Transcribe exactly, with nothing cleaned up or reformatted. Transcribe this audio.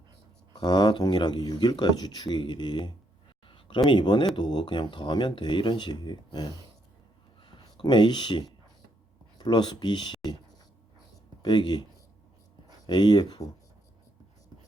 가 동일하게 육일 거야, 주축의 길이. 그러면 이번에도 그냥 더하면 돼, 이런 식. 예. 그럼 AC 플러스 BC 빼기 AF.